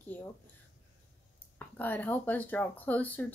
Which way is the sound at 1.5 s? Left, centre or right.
Centre.